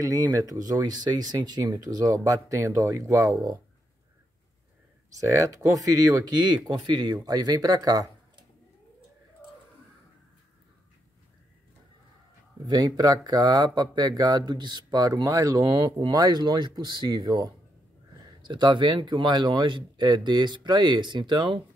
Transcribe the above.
Milímetros ou em 6 centímetros, ó, batendo, ó, igual, ó. Certo? Conferiu aqui, conferiu. Aí vem pra cá. Vem pra cá pra pegar do disparo mais longe, o mais longe possível, ó. Você tá vendo que o mais longe é desse pra esse. Então,